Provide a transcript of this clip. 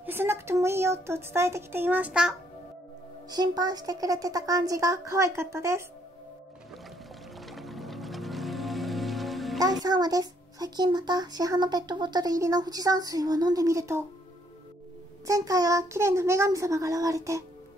痩せなくてもいいよと伝えてきていました。心配してくれてた感じが可愛かったです。第3話です。最近また市販のペットボトル入りの富士山水を飲んでみると、前回は綺麗な女神様が現れて、